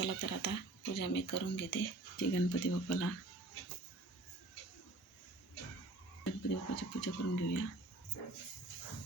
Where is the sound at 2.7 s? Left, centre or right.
Left.